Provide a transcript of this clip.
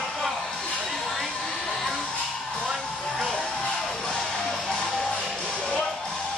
Ready, 3, 2, 1, go.